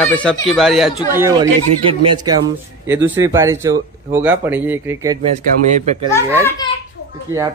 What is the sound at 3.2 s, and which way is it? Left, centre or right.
Speech, centre.